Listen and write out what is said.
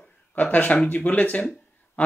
কথা স্বামীজি বলেছেন।